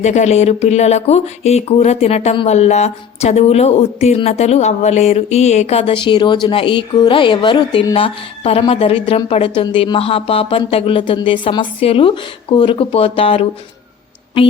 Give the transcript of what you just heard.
ఎదగలేరు. పిల్లలకు ఈ కూర తినటం వల్ల చదువులో ఉత్తీర్ణతలు అవ్వలేరు. ఈ ఏకాదశి రోజున ఈ కూర ఎవరు తిన్నా పరమ దరిద్రం పడుతుంది, మహాపాపం తగులుతుంది, సమస్యలు కూరుకుపోతారు. ఈ